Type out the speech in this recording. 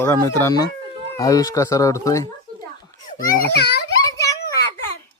बघा मित्रांनो, आयुष कसा रडतोय. हे बघा.